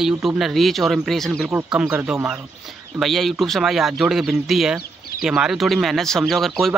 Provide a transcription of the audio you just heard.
YouTube ने reach और impression बिल्कुल कम कर दो हमारो। तो भैया यूट्यूब से हमारी हाथ जोड़ के विनती है कि हमारी थोड़ी मेहनत समझो। अगर कोई।